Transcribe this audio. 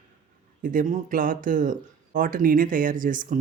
ఇదేమో cloth pot నేనే తయారు చేసుకున్నాను.